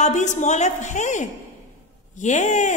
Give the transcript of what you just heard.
भी small F है? Yes.